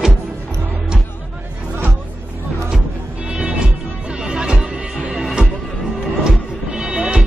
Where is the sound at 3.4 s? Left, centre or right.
Centre.